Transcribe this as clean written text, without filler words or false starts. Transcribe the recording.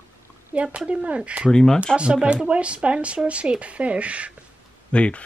Yeah, pretty much. Pretty much? Also, by the way, Spinosaurus ate fish. They ate